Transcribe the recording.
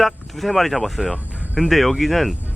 딱 두세 마리 잡았어요. 근데 여기는